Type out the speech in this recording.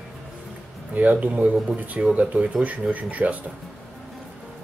Я думаю, вы будете его готовить очень-очень часто.